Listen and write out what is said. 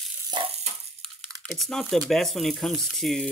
It's not the best when it comes to